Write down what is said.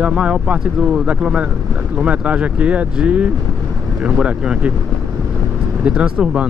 A maior parte da quilometragem aqui é de... Tem um buraquinho aqui. De Transurbano.